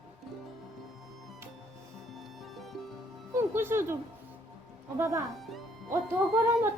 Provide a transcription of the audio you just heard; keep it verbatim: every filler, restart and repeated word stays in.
শুকুছো তো। ও বাবা, অত গরমত।